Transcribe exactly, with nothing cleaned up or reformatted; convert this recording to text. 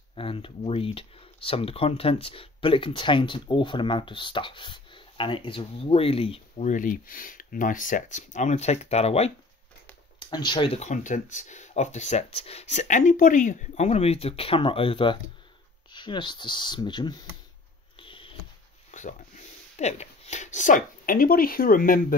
And read some of the contents, but it contains an awful amount of stuff, and it is a really, really nice set. I'm gonna take that away and show you the contents of the set. So anybody, I'm gonna move the camera over just a smidgen. There we go. So anybody who remembers